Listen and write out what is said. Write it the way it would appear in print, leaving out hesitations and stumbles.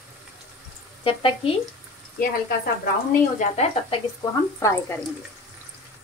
जब तक कि ये हल्का सा ब्राउन नहीं हो जाता है तब तक इसको हम फ्राई करेंगे।